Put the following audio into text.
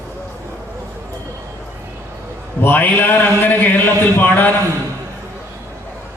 വയലാർ അങ്ങനെ കേരളത്തിൽ പാടാനും.